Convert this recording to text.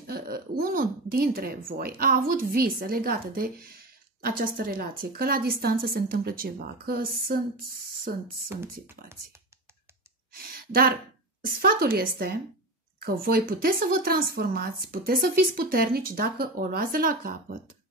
Unul dintre voi a avut vise legate de această relație, că la distanță se întâmplă ceva, că sunt situații. Dar sfatul este că voi puteți să vă transformați, puteți să fiți puternici dacă o luați de la capăt.